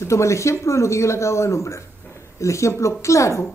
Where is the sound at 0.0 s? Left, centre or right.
Left.